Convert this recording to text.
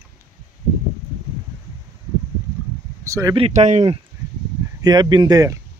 So every time he have been there.